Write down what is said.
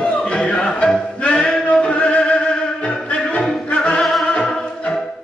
De no verte nunca más.